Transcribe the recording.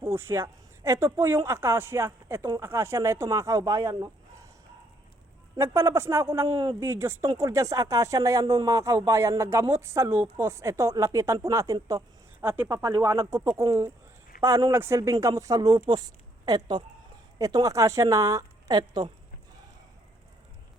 Po siya. Ito po yung akasya. Itong akasya na ito, mga kaubayan, no? Nagpalabas na ako ng videos tungkol dyan sa akasya na yan noon, mga kaubayan, na gamot sa lupus. Ito, lapitan po natin to. At ipapaliwanag ko po kung paano nagsilbing gamot sa lupus ito. Itong akasya na ito.